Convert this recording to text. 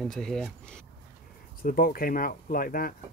Into here. So the bolt came out like that.